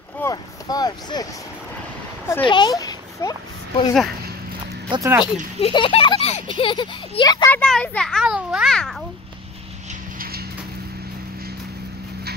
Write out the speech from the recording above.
4, 5, 6. Okay, 6. What is that? That's a napkin. You thought that was the oh wow.